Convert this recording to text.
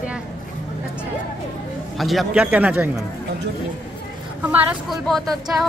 हैं। अच्छा। हाँ जी, आप क्या कहना चाहेंगे मैम? हमारा स्कूल बहुत अच्छा है।